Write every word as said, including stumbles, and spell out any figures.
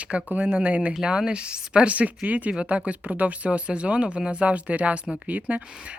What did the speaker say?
Коли на неї не глянеш, з перших квітів, отак ось впродовж цього сезону вона завжди рясно квітне.